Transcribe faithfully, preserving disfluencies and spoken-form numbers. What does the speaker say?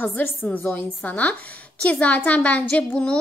Hazırsınız o insana. Ki zaten bence bunu